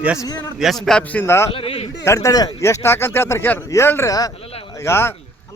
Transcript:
SP ಆಫೀಸಿಂದ ತಡಿ ತಡಿ, ಎಷ್ಟು ಹಾಕಂತ ಹೇಳ್ತಾರೆ ಕೇಳ್ರಿ, ಹೇಳ್ರಿ ಈಗ.